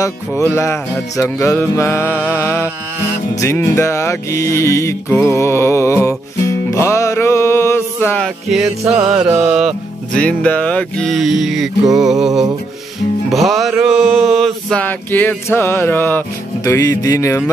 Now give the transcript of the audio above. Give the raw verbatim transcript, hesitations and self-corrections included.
खोला जङ्गलमा जिन्दगीको भरोसा के छ र, जिन्दगीको भरोसा के छ र, दुई दिनमा।